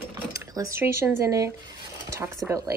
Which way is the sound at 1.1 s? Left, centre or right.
Right.